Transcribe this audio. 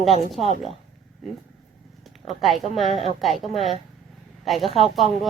ดังชอบเหรอ เอาไก่ก็มา เอาไก่ก็มา ไก่ก็เข้ากล้องด้วย